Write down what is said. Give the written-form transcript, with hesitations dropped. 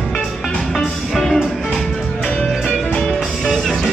(no speech)